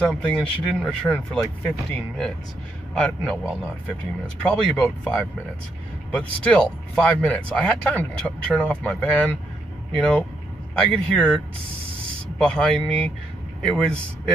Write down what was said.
Something, and she didn't return for like 15 minutes. No, well, not 15 minutes, probably about 5 minutes, but still 5 minutes. I had time to turn off my van. You know, I could hear behind me. It was.